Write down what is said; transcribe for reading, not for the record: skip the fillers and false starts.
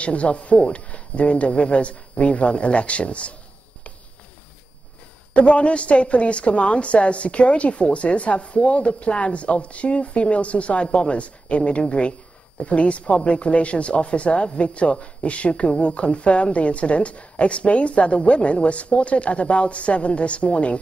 Of fraud during the Rivers rerun elections. The Borno State Police Command says security forces have foiled the plans of two female suicide bombers in Maiduguri. The police public relations officer, Victor Ishuku, who confirmed the incident, explains that the women were spotted at about 7 this morning.